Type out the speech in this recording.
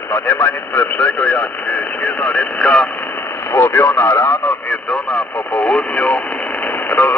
No nie ma nic lepszego jak świeża rybka złowiona rano, zjedzona po południu.